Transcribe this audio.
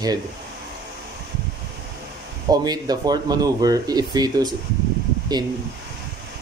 Head. Omit the fourth maneuver if fetus in.